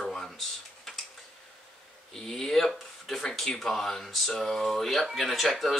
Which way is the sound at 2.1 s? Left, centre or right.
Centre.